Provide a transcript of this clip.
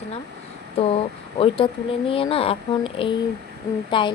তো ওইটা তুলে নিয়ে না এখন এই টাইল।